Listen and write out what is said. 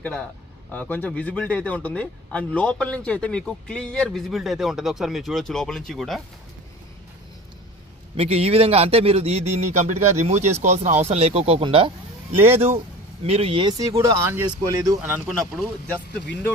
ఇక్కడ కొంచెం విజిబిలిటీ అయితే ఉంటుంది. అండ్ లోపల నుంచి అయితే మీకు క్లియర్ విజిబిలిటీ అయితే ఉంటుంది. ఒకసారి మీరు చూడొచ్చు లోపల నుంచి కూడా మీకు ఈ విధంగా. అంటే మీరు దీన్ని కంప్లీట్గా రిమూవ్ చేసుకోవాల్సిన అవసరం లేకోకుండా, లేదు మీరు ఏసీ కూడా ఆన్ చేసుకోలేదు అని అనుకున్నప్పుడు జస్ట్ విండో.